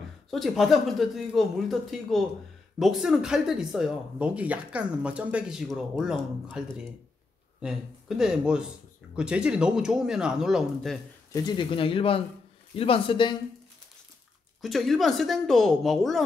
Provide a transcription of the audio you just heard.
솔직히 바닷물도 튀고 물도 튀고 녹 쓰는 칼들이 있어요. 녹이 약간 막 점배기식으로 올라오는 칼들이. 예. 근데 뭐 그 재질이 너무 좋으면 안 올라오는데 재질이 그냥 일반 스댕, 그쵸? 일반 스댕도 막 올라.